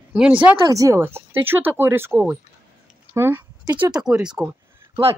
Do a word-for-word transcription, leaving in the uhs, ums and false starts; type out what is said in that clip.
Нельзя так делать. Ты чё такой рисковый? М? Ты чё такой рисковый? Лаки.